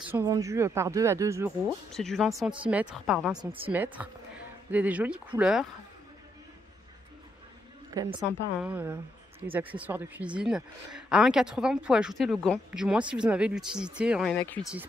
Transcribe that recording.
Ils sont vendus par 2 à 2 euros. C'est du 20 cm par 20 cm. Vous avez des jolies couleurs. Quand même sympa, hein, les accessoires de cuisine. À 1,80 vous pouvez ajouter le gant. Du moins si vous en avez l'utilité. Hein, il y en a qui n'utilisent